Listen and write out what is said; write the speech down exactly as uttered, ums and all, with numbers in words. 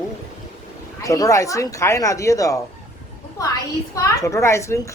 ছোটরা আইসক্রিম খায় না, দিয়ে দাও। I is for ছোটরা আইসক্রিম।